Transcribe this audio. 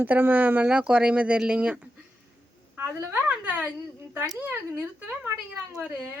எல்லாம் குறையுமே தெரியலிங்க. அதுல வேற அந்த தண்ணியை நிறுத்தவே மாட்டேங்கிறாங்க பாரு.